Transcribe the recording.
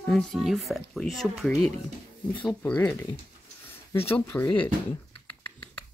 Let me see you, fat boy. You're so pretty. You're so pretty. You're so pretty.